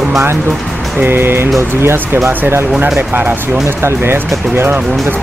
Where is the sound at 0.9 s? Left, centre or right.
Right.